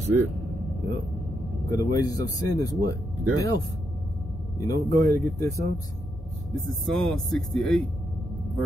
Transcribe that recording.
That's it. Yep. Because the wages of sin is what? Death. Death. You know, go ahead and get this, Psalms. This is Psalm 68,